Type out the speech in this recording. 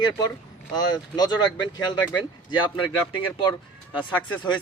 এরপর নজর রাখবেন, খেয়াল রাখবেন যে আপনার গ্রাফটিংয়ের পর সাকসেস হয়েছে।